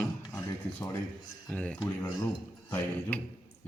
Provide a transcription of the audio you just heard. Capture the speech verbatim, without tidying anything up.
ആ ബേക്കിംഗ് സോഡയും അതെ. പുളിവെള്ളവും തൈരും.